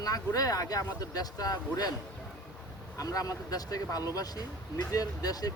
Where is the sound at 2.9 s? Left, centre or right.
Left.